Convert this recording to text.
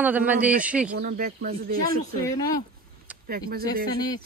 Anladım ben değişik. Bunun bekmezi değişik. Suyunu. Pekmezi değişik.